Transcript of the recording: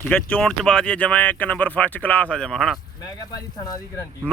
ٹھیک ہے، چون چ باد جما اک number first class آ جما، ہنا؟ میں کہیا بھاجی، تھناں دی گارنٹی۔